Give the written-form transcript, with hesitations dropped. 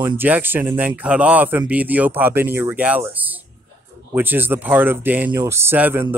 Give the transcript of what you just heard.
Injection and then cut off and be the Opabinia regalis, which is the part of Daniel 7, the